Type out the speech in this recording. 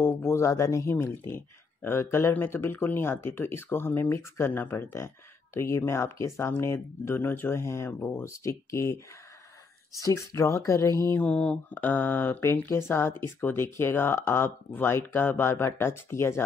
वो ज़्यादा नहीं मिलती, कलर में तो बिल्कुल नहीं आती, तो इसको हमें मिक्स करना पड़ता है। तो ये मैं आपके सामने दोनों जो हैं वो स्टिक्स ड्रॉ कर रही हूँ पेंट के साथ। इसको देखिएगा आप, वाइट का बार बार टच दिया जा।